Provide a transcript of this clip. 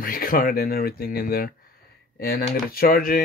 Card and everything in there. And I'm gonna charge it.